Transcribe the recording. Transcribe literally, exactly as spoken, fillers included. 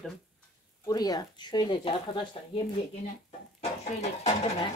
Buraya şöylece arkadaşlar yemeğe gene şöyle kendime.